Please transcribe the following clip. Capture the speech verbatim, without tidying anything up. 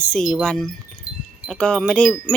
สี่วัน แล้วก็ไม่ได้ไม่